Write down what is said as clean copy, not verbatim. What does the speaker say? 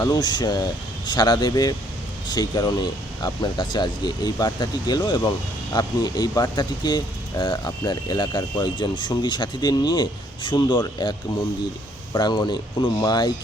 মানুষ সাড়া দেবে। সেই কারণে আপনার কাছে আজকে এই বার্তাটি গেল এবং আপনি এই বার্তাটিকে আপনার এলাকার কয়েকজন সঙ্গী সাথীদের নিয়ে সুন্দর এক মন্দির প্রাঙ্গণে কোনো মাইক।